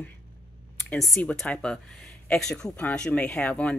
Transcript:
and see what type of extra coupons you may have on.